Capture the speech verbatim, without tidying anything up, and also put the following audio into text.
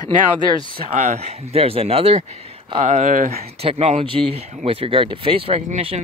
Now there's, uh, there's another uh, technology with regard to face recognition.